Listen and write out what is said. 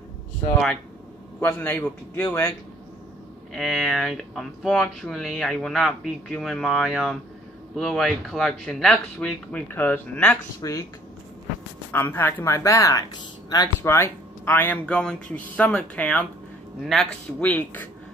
So I wasn't able to do it. And unfortunately, I will not be doing my Blu-ray collection next week because next week I'm packing my bags. That's right, I am going to summer camp next week.